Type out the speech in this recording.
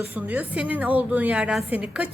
Diyor. Senin olduğun yerden seni.